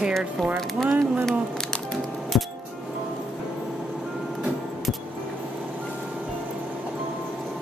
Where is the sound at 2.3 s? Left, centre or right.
Centre.